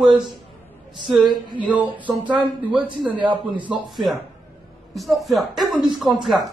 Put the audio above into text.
Always se, yu no, sɔntɛm di we tin dɛn de apin is not fair. It's not fair. Ivin dis kɔntrakt.